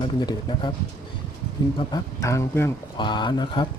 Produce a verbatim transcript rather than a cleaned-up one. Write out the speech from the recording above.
อดุลยเดชนะครับ อินพระพักตร์ทางเบื้องขวานะครับ